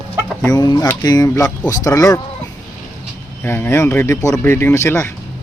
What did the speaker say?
Yung aking Black Australorp. Yan, ngayon ready for breeding na sila.